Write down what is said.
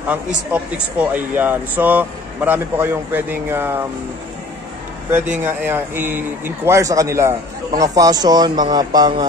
Ang East Optics po ay yan. So, marami po kayong pwedeng i-inquire sa kanila. Mga fashion, mga pang